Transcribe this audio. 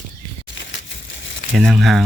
เห็นห่างๆ